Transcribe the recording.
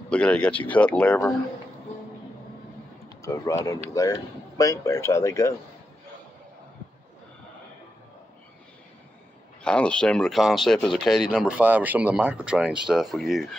Look at that, you got your cut lever. Goes right under there. Bang, there's how they go. Kind of similar concept as a Katy number 5 or some of the microtrain stuff we use.